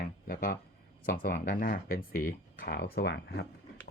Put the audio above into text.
ง แล้วก็ส่องสว่างด้านหน้าเป็นสีขาวสว่างนะครับ